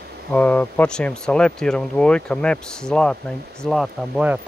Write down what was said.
Počinjem sa leptirom dvojka, Mepps, zlatna boja.